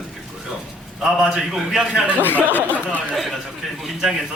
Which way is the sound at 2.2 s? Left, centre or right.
Left.